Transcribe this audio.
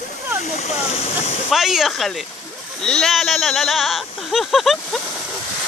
Поехали! Ля-ля-ля-ля-ля!